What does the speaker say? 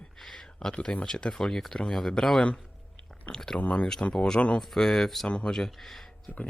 A tutaj macie tę folię, którą ja wybrałem, którą mam już tam położoną w samochodzie. Tylko nie